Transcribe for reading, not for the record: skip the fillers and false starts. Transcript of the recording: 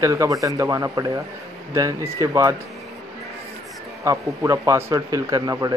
का बटन दबाना पड़ेगा। Then इसके बाद आपको पूरा पासवर्ड फिल करना पड़ेगा।